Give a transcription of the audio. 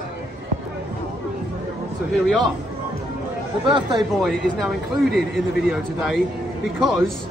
So here we are. The birthday boy is now included in the video today because